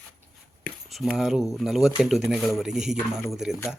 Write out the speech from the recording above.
ಸುಮಾರು 48 ದಿನಗಳವರೆಗೆ ಹೀಗೆ ಮಾಡುವುದರಿಂದ.